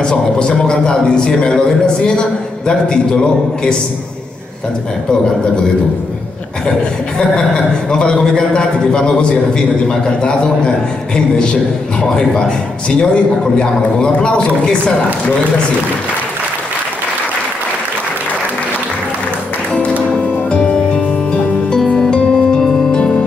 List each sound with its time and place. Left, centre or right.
0.0 s a man's voice: left
7.2 s a man's voice: centre
12.0 s a man's voice: centre
19.7 s music: left; by 22.8 s centre